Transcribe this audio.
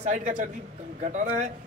Side का चर्बी घटाना है।